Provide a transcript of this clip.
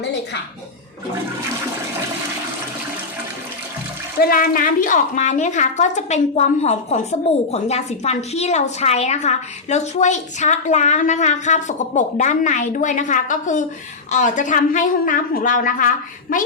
ได้เลยค่ะ เวลาน้ำที่ออกมาเนี่ยค่ะ ก็จะเป็นความหอมของสบู่ของยาสีฟันที่เราใช้นะคะแล้วช่วยชะล้างนะคะคราบสกปรกด้านในด้วยนะคะ ก็คือ จะทำให้ห้องน้ำของเรานะคะ ไม่